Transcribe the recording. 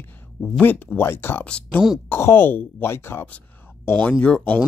with white cops. Don't call white cops on your own.